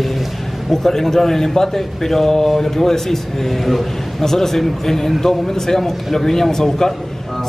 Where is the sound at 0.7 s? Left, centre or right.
Centre.